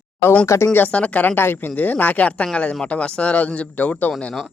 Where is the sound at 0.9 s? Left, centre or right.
Left.